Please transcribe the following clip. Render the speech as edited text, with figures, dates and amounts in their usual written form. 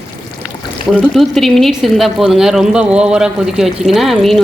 ஒரு 2-3 மினிட்ஸ் இருந்தால் போதுங்க. ரொம்ப ஓவராக கொதிக்க வச்சிங்கன்னா மீன்.